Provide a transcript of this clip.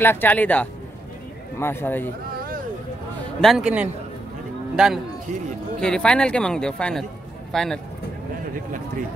1,40,000 दा। माशाअल्लाह जी। दंद किन्ने? दंद खीरी। खीरी। फाइनल के मंगदे हो? Final final. 1,30,000।